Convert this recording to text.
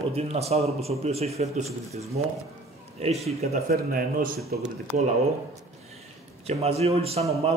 Ότι είναι ένας άνθρωπος ο οποίος έχει φέρει το συγκρητισμό, έχει καταφέρει να ενώσει τον κρητικό λαό και μαζί όλοι σαν ομάδα.